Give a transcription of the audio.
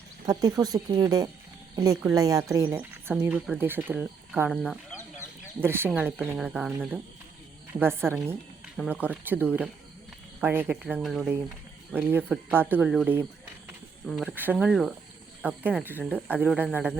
ഫത്തേപൂർ സിക്രിയുടെ ലേക്കുള്ള യാത്രയിൽ സമീപ പ്രദേശത്തിൽ കാണുന്ന ദൃശ്യങ്ങളിപ്പോൾ നിങ്ങൾ കാണുന്നത്. ബസ്സിറങ്ങി നമ്മൾ കുറച്ച് ദൂരം പഴയ കെട്ടിടങ്ങളിലൂടെയും വലിയ ഫുട്പാത്തുകളിലൂടെയും വൃക്ഷങ്ങളിലും ഒക്കെ നട്ടിട്ടുണ്ട്. അതിലൂടെ നടന്ന്.